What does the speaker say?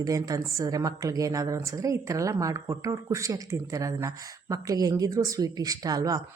ಇದೆ ಅಂತ ಅನಿಸಿದ್ರೆ, ಮಕ್ಳಿಗೆ ಏನಾದರೂ ಅನಿಸಿದ್ರೆ ಈ ಥರ ಎಲ್ಲ ಮಾಡಿಕೊಟ್ರೆ ಅವ್ರು ಖುಷಿಯಾಗಿ ತಿಂತಾರೆ ಅದನ್ನು. ಮಕ್ಕಳಿಗೆ ಹೆಂಗಿದ್ರೂ ಸ್ವೀಟ್ ಇಷ್ಟ ಅಲ್ವಾ?